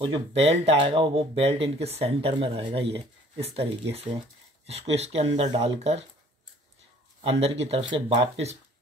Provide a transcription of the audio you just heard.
और जो बेल्ट आएगा वो बेल्ट इनके सेंटर में रहेगा। ये इस तरीके से इसको इसके अंदर डालकर अंदर की तरफ से वापस।